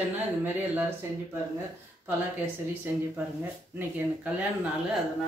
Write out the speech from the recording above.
என்ன இதுமாரி எல்லோரும் செஞ்சு பாருங்கள். பலா கேசரி செஞ்சு பாருங்கள். இன்றைக்கி எனக்கு கல்யாண நாள், அதனால்.